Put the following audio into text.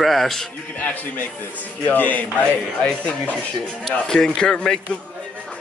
Trash. You can actually make this Yo, game right here. I think you should shoot. No. Can Kurt make the?